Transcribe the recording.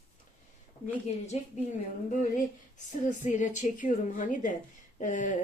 Ne gelecek bilmiyorum. Böyle sırasıyla çekiyorum hani de.